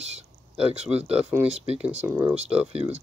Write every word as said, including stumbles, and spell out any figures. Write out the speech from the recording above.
X was definitely speaking some real stuff. He was.